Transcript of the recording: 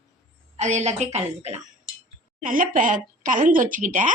அது எல்லாத்தையும் கலந்துக்கலாம். நல்லா கலந்து வச்சுக்கிட்டேன்.